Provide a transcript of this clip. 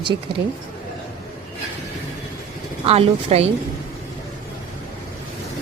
Curry, aloo fry.